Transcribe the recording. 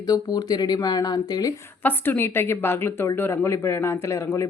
ಇದು ಪೂರ್ತಿ ರೆಡಿ ಮಾಡೋಣ ಅಂತೇಳಿ ಫಸ್ಟು ನೀಟಾಗಿ ಬಾಗಿಲು ತೊಳೆದು ರಂಗೋಲಿ ಬಿಡೋಣ ಅಂತೇಳಿ ರಂಗೋಲಿ.